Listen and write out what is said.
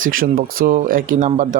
Description বক্সও একই number দেওয়া।